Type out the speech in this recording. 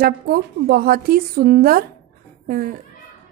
आपको बहुत ही सुंदर।